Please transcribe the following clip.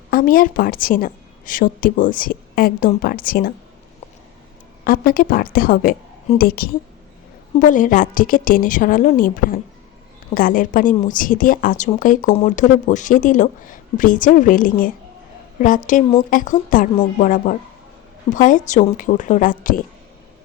আমি আর পারছি না, সত্যি বলছি, একদম পারছি না। আপনাকে পারতে হবে, দেখি, বলে রাত্রিকে টেনে সরালো নিভ্রান। গালের পানি মুছিয়ে দিয়ে আচমকাই কোমর ধরে বসিয়ে দিল ব্রিজের রেলিংয়ে। রাত্রির মুখ এখন তার মুখ বরাবর। ভয়ে চমকে উঠল রাত্রি।